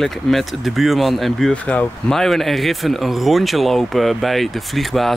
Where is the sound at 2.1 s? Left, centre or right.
Centre.